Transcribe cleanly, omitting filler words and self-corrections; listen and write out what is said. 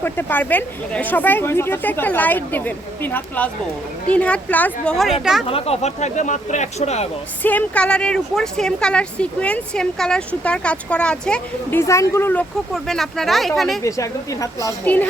করতে পারবেন। সবাই ভিডিওতে একটা লাইক দিবেন। 3 হাত প্লাস বহর। 3 হাত প্লাস বহর। এটা ধামাকা অফার থাকবে মাত্র 100 টাকা গজ। সেম কালারের উপর same colour sequence, same colour সুতার কাজ করা আছে। ডিজাইনগুলো লক্ষ্য করবেন আপনারা। এখানে বেশি, একদম 3 হাত প্লাস। 3।